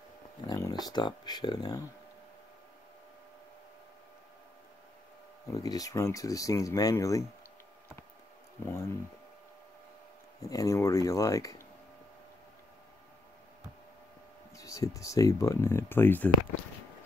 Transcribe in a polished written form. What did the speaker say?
And I'm going to stop the show now. And we can just run through the scenes manually. One, in any order you like. Just hit the save button and it plays the